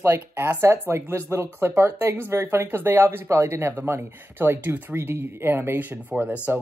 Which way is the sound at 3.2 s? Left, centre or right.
Right.